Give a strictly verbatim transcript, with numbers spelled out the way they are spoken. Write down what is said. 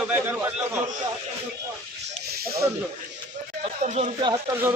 સત્તરસો રૂપિયા, સત્તરસો.